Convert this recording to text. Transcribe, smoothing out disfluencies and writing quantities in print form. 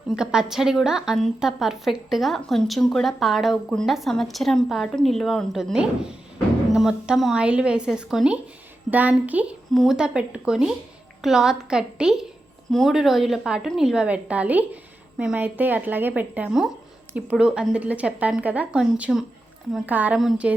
ఇంకా పచ్చడి కూడా అంత పర్ఫెక్ట్గా కొంచెం కూడా పాడవకుండా సంవత్సరం పాటు నిల్వ ఉంటుంది. ఇంకా మొత్తం ఆయిల్ వేసేసుకొని దానికి మూత పెట్టుకొని క్లాత్ కట్టి 3 రోజుల పాటు నిల్వ పెట్టాలి. మేమైతే అట్లాగే పెట్టాము. ఇప్పుడు అందులో చెప్పాను కదా, కొంచెం కారం ఉంచేసి.